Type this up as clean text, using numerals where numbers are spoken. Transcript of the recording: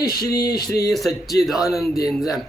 Shri Shri Sachchidanandendra.